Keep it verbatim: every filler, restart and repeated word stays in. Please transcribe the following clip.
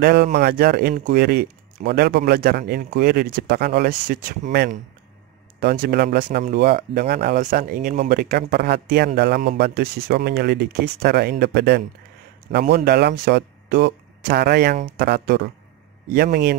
Model mengajar inkuiri. Model pembelajaran inkuiri diciptakan oleh Suchman tahun seribu sembilan ratus enam puluh dua dengan alasan ingin memberikan perhatian dalam membantu siswa menyelidiki secara independen, namun dalam suatu cara yang teratur. Ia.